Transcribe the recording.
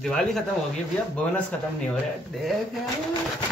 दिवाली खत्म हो गई भैया, बोनस खत्म नहीं हो रहा है। देख।